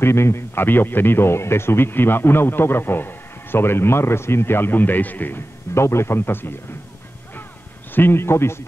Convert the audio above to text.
Crimen había obtenido de su víctima un autógrafo sobre el más reciente álbum de este, Doble Fantasía. Cinco disparos.